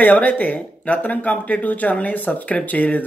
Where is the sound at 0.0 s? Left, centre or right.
Left.